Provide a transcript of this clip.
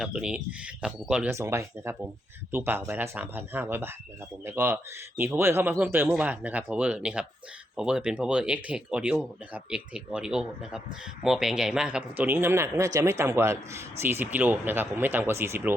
ครับตัวนี้ครับผมก็เหลือ2ใบนะครับผมตู้เปล่าใบละ 3,500 บาทนะครับผมแล้วก็มี power เข้ามาเพิ่มเติมเมื่อวานนะครับ power นี่ครับ power เป็น power X-Tech Audio นะครับ X-Tech Audio นะครับหม้อแปลงใหญ่มากครับผมตัวนี้น้ำหนักน่าจะไม่ต่ำกว่า 40 กิโลนะครับผมไม่ต่ำกว่า 40 โล